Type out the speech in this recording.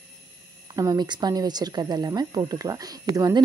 நம்ம மிக்ஸ் பண்ணி வச்சுருக்கிறது எல்லாமே போட்டுக்கலாம். இது வந்து.